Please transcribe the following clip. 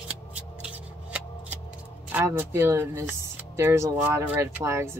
I have a feeling there's a lot of red flags.